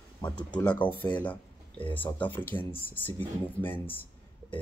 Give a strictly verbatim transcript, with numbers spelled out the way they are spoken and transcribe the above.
Matotola kaofela, eh, South Africans, civic movements.